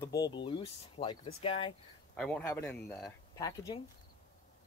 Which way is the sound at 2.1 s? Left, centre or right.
Centre.